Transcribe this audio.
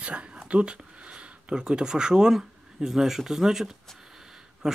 Тут тоже какой-то фашион. Не знаю, что это значит.